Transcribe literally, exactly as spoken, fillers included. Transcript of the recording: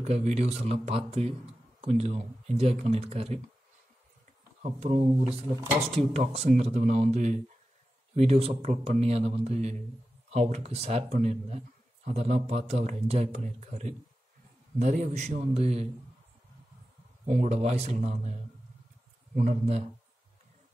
இருக்க வீடியோஸ் எல்லாம் பார்த்து கொஞ்சம் என்ஜாய் பண்ணியிருக்காரு. அப்புறம் ஒரு சில பாசிட்டிவ் டாக்ஸுங்கிறது நான் வந்து வீடியோஸ் அப்லோட் பண்ணி அதை வந்து அவருக்கு ஷேர் பண்ணியிருந்தேன். அதெல்லாம் பார்த்து அவர் என்ஜாய் பண்ணியிருக்காரு. நிறைய விஷயம் வந்து உங்களோட வாய்ஸில் நான் உணர்ந்தேன்.